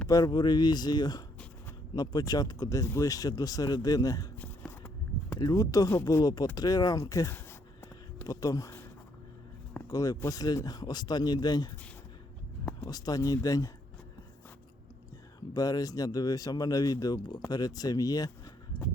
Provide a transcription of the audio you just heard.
Перву ревізію на початку, десь ближче до середини лютого, було по три рамки. Потім, коли останній день березня дивився, у мене відео перед цим є.